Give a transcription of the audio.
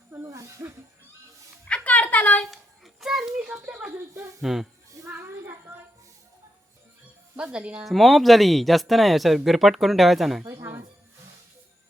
म्हणून घालतो. काढतालोय. चल, मी कपडे बदलतो. मामा, मी जातोय. बस झाली ना? मॉप झाली, जास्त नाही, असं गिरपट करून ठेवायचा नाही. होय, थांबा.